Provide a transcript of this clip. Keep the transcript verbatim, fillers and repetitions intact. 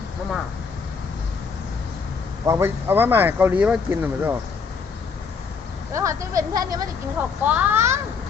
มาม่า ออกไปเอามาใหม่เกาหลีมากินหน่อยมั้ยเจ้า แล้วหอจะเป็นแค่นี้มันจะกินข้าวกล้อง